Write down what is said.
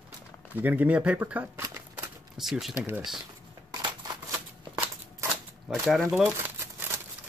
You going to give me a paper cut? Let's see what you think of this. Like that envelope?